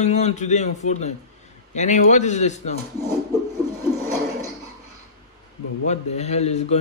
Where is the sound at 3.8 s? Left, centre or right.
Centre.